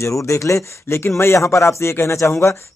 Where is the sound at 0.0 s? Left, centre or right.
Left.